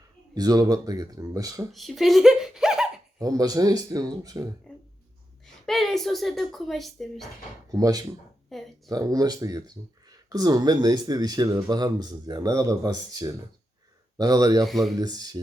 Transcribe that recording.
İzolabat da getireyim. Başka? Şüpheli. Tamam, başka ne istiyorsun kızım? Söyle. Ben en son sende kumaş demiştim. Kumaş mı? Evet. Tamam, kumaş da getireyim. Kızımın benden istediği şeylere bakar mısınız ya? Ne kadar basit şeyler. Ne kadar yapılabilir şeyler.